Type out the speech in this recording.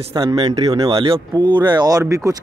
राजस्थान में एंट्री होने वाली है और पूरे और भी कुछ।